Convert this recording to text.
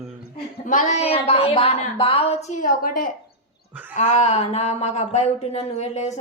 మళ్ళీ బావ వచ్చి ఒకటే, నా మాకు అబ్బాయి పుట్టినా నువ్వు ఎట్లా చేస్తావు?